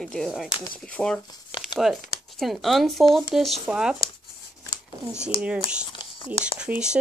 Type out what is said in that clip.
Do it like this before, but you can unfold this flap. You see there's these creases.